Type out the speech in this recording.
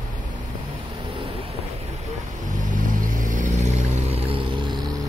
(no speech)